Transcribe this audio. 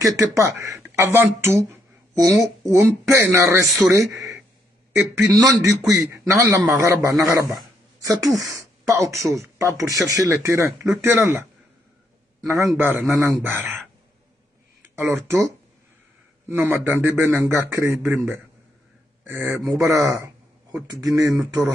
Inquiétez pas. Avant tout, won paix na restauré et puis non di kui naxan lanma a xa raba, na xa raba. C'est tout. Pas autre chose. Pas pour chercher le terrain. Le terrain là, naxan gbara, na nan gbara. Alors to, n nɔma dande be na n ngaxakerenyi birin bɛ. Muxu bara Haute Guinée nu tɔɔrɔ.